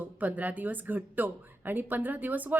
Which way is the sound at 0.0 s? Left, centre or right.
Right.